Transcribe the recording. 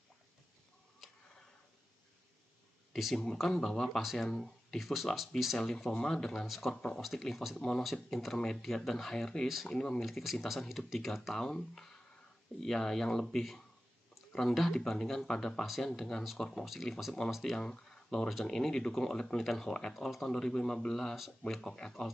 Disimpulkan bahwa pasien diffuse large B-cell lymphoma dengan skor prognostik limfosit monosit intermediate dan high risk ini memiliki kesintasan hidup 3 tahun ya yang lebih rendah dibandingkan pada pasien dengan skor prognostik limfosit monosit yang low risk, dan ini didukung oleh penelitian Ho et al. Tahun 2015, Wilcock et al.